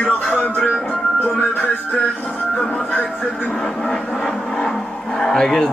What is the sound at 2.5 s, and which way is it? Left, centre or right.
Speech, left.